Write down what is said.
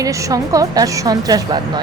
সংকট আর সন্ত্রাসবাদ নয়।